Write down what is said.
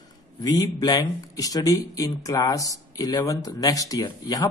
We blank study in class 11th next year. यहां।